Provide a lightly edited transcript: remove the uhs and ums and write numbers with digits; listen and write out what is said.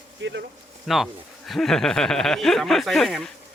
คิดแล้วเนาะ เนาะ นี่สามารถใส่ได้แหม